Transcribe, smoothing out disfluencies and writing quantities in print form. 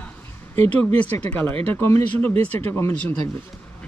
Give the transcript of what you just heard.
এটাও বেস্ট একটা কালার, এটা কম্বিনেশনটা বেস্ট একটা কম্বিনেশন থাকবে।